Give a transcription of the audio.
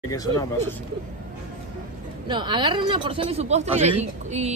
Queso, no, pero eso sí. No, agarren una porción de su postre ¿Ah, sí? y.